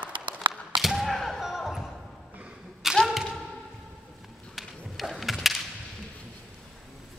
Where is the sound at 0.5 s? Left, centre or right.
Centre.